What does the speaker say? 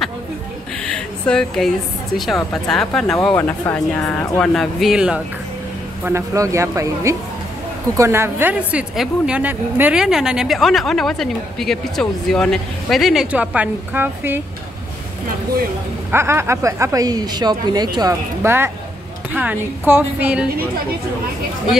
So guys, tushawapata hapa na wao wanafanya, wana vlog hapa hivi. Kuko na very sweet. Hebu nione, Marianne ananiambia ona ona, wacha nimpige picha uzione. By the way, inaitwa Pan Coffee. Ah, ah, hapa hii shop inaitwa Pan Coffee.